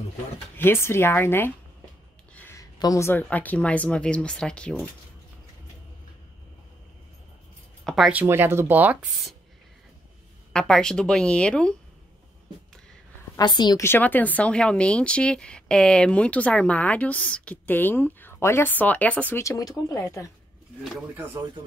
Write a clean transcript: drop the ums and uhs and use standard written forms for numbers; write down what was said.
Resfriar, né? Vamos aqui mais uma vez mostrar aqui a parte molhada do box. A parte do banheiro. Assim, o que chama atenção realmente é muitos armários que tem. Olha só, essa suíte é muito completa. Tem cama de casal aí também.